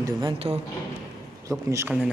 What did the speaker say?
Vento, blok mieszkalny.